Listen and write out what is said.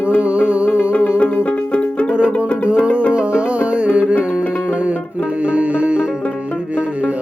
ওরে বন্ধু আয় রে ফিরে।